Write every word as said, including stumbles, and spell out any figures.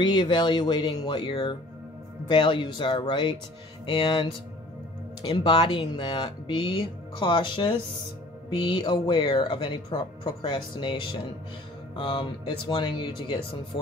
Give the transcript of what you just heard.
Reevaluating what your values are, right? And embodying that. Be cautious. Be aware of any pro- procrastination. Um, it's wanting you to get some